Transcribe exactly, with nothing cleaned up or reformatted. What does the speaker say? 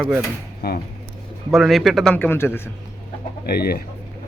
হ্যাঁ। বলেন, এই পেয়ারটার দাম কেমন চাইতেছেন? এই যে।